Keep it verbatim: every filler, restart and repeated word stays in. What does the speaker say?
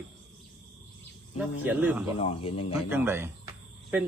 นักเขียนลืมบ่ พี่น้องเห็นยังไง จังใด เป็น